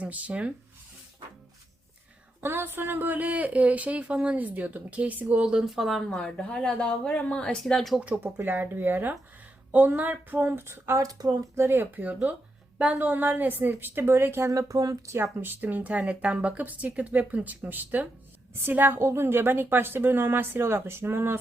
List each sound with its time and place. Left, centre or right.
0.0 s speech: right
2.4 s speech: right
5.5 s speech: centre
7.6 s speech: centre
8.0 s speech: right
10.5 s speech: right
10.9 s speech: right
11.5 s speech: right
11.9 s speech: right
14.7 s speech: right
15.2 s speech: right
19.0 s speech: right